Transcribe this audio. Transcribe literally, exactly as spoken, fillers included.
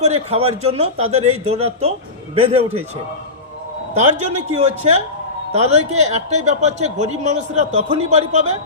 করে খাওয়ার জন্য তাদের এই দৌরাত্ম্য বেঁধে উঠেছে। তার জন্য কি হচ্ছে, তাদেরকে একটাই ব্যাপার হচ্ছে, গরিব মানুষরা তখনই বাড়ি পাবে।